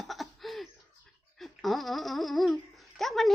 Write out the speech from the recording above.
อ๋อ จักมัน